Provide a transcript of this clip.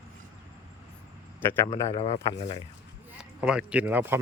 จะจำไม่ได้แล้วว่าพันธุ์อะไร เพราะว่ากินแล้วพ่อ